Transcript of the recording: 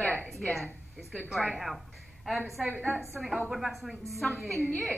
Yeah, it's good. Try it out. So that's something. Oh, what about something new? Something new.